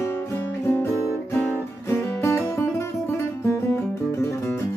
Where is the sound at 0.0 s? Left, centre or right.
Left.